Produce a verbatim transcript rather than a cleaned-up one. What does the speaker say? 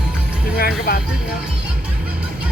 ทีมงานกระบะซิ่งครับ